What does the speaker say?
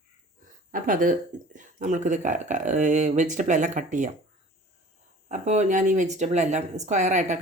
അപ്പോൾ അത് നമ്മൾക്കിത് വെജിറ്റബിളെല്ലാം കട്ട് ചെയ്യാം. അപ്പോൾ ഞാൻ ഈ വെജിറ്റബിളെല്ലാം സ്ക്വയറായിട്ടാണ്.